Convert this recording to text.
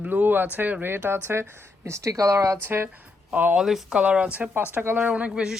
Blue আছে, red আছে, মিষ্টি কালার আছে, অলিভ কালার আছে। পাঁচটা কালার অনেক বেশি।